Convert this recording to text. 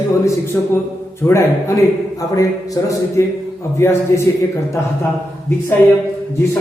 અને શિક્ષકો જોડાય અને આપણે સરસ રીતે અભ્યાસ જે છે એ કરતા હતા. દીક્ષા એપ જી.